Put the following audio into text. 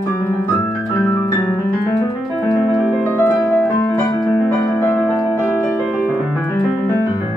(no speech)